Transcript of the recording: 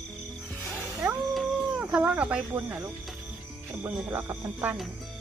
เอ้าทะเลาะกับใบบุญเหรอลูก ใบบุญอย่าทะเลาะกับปั้นปั้น